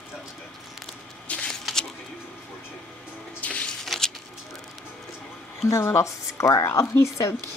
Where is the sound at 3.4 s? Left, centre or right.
Left.